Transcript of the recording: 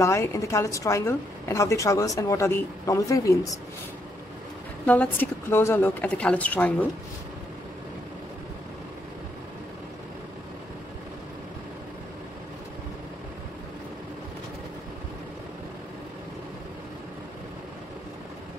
Lie in the Calot's triangle and how they traverse and what are the normal variants. Now let's take a closer look at the Calot's triangle.